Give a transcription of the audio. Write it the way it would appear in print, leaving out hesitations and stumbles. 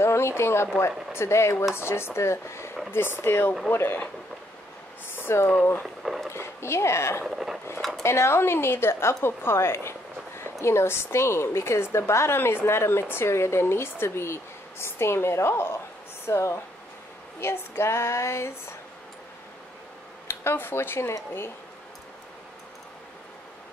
The only thing I bought today was just the distilled water. So yeah, and I only need the upper part, you know, steam, because the bottom is not a material that needs to be steamed at all. So yes, guys, unfortunately.